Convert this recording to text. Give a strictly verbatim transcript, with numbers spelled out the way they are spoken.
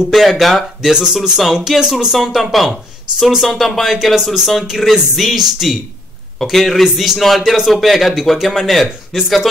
O pH dessa solução. O que é solução tampão? Solução tampão é aquela solução que resiste, ok? Resiste, não altera seu pH de qualquer maneira. Nesse caso,